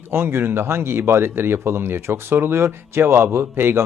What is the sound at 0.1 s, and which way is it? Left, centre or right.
Speech, right.